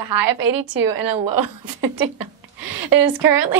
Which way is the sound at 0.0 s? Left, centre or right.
Right.